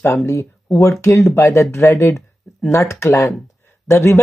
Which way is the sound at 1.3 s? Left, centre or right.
Left.